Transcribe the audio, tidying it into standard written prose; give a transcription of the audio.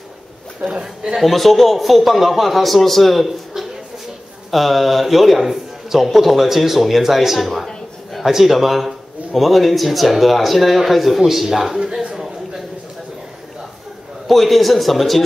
我们说过负泵的话，它是不是有两种不同的金属粘在一起嘛？还记得吗？我们二年级讲的啊，现在要开始复习啦。不一定是什么金。